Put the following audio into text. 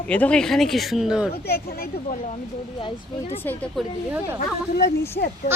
এ দেখো এখানে কি সুন্দর। এখানেই তো বলো আমি দৌড়িয়ে আসবো, তো সেইটা করে দিবি। তুলে নিষেধ।